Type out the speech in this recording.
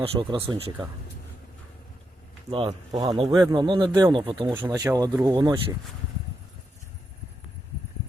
Нашого красунчика. Да, погано видно, ну не дивно, тому що начало другого ночі.